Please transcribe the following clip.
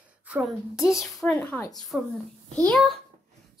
From different heights, from here.